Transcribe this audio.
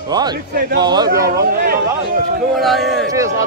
Right. Well, I hope you're wrong. You're right. Come on, Iron. Cheers, lad.